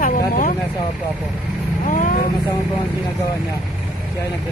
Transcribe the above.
Dati Asawa mo? po may asawa po ako. Oh. Pero masama po ang ginagawa niya. Siya ay.